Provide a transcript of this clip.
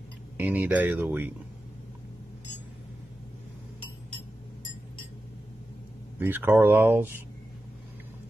Any day of the week. These Carlisles,